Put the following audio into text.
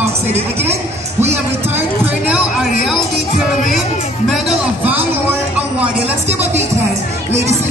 City. Again, we have retired Colonel Ariel D. Querubin, Medal of Valor Awardee. Let's give a big hand, ladies and